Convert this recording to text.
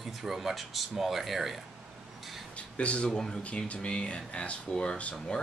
Through a much smaller area. This is a woman who came to me and asked for some work.